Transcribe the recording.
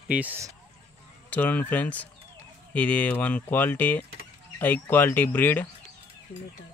Piece. చూడండి friends, ఇది one quality, high quality breed.